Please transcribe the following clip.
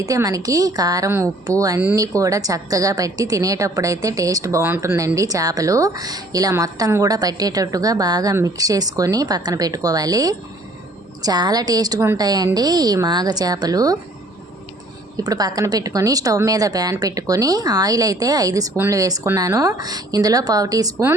అయితే మనకి కారం, ఉప్పు అన్నీ కూడా చక్కగా పట్టి తినేటప్పుడు అయితే టేస్ట్ బాగుంటుందండి. చేపలు ఇలా మొత్తం కూడా పట్టేటట్టుగా బాగా మిక్స్ చేసుకొని పక్కన పెట్టుకోవాలి. చాలా టేస్ట్గా ఉంటాయండి ఈ మాగ చేపలు. ఇప్పుడు పక్కన పెట్టుకొని స్టవ్ మీద ప్యాన్ పెట్టుకొని ఆయిల్ అయితే 5 స్పూన్లు వేసుకున్నాను. ఇందులో పావు టీ స్పూన్.